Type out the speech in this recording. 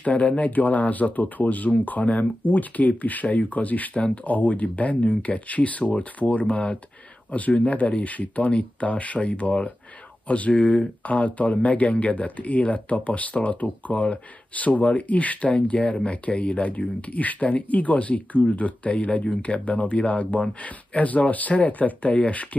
Istenre ne gyalázatot hozzunk, hanem úgy képviseljük az Istent, ahogy bennünket csiszolt, formált az ő nevelési tanításaival, az ő által megengedett élettapasztalatokkal, szóval Isten gyermekei legyünk, Isten igazi küldöttei legyünk ebben a világban. Ezzel a szeretetteljes